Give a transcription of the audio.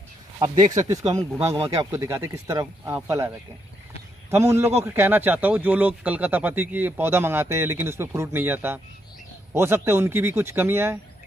आप देख सकते हैं, इसको हम घुमा घुमा के आपको दिखाते हैं किस तरह फल आ रखे हैं। तो हम उन लोगों को कहना चाहता हूँ जो लोग कलकत्ता पत्ती की पौधा मंगाते हैं लेकिन उस पर फ्रूट नहीं आता, हो सकता है उनकी भी कुछ कमियाँ है।